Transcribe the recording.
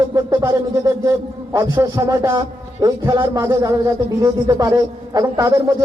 করতে পারে, নিজেদের যে অবসর সময়টা এই খেলার মাঝে তারা যাতে বিলিয়ে দিতে পারে এবং তাদের মধ্যে।